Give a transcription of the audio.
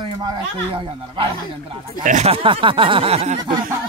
Mi madre este día voy a andar, vaya a entrar a la casa.